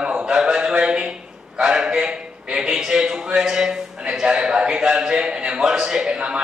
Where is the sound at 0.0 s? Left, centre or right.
Right.